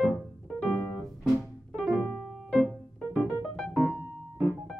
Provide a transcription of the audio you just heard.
(no speech)